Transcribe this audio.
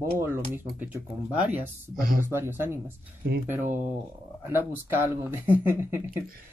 Ball, lo mismo que he hecho con varios animes. Pero anda a buscar algo de.